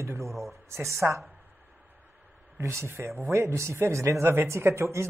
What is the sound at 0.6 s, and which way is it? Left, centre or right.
Speech, right.